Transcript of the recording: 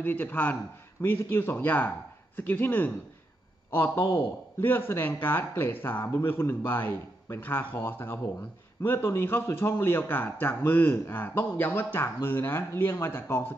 ตี7000มี skill 2 อย่าง skill ที่ 1 auto เลือกแสดงการ์ดเกรด 3 บนมือคุณ 1 ใบ เป็นค่า cost นะครับผม เมื่อตัวนี้เข้าสู่ช่อง rear guard จากมือต้องย้ำว่าจากมือนะ เรียกมาจากกอง